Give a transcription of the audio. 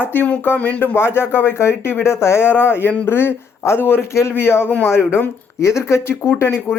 அதிமுக மீண்டும் பாஜகவை கழட்டிவிட தயாரா என்று அது ஒரு கேள்வியாக மாறிவிடும். எதிர்க்கட்சி கூட்டணி.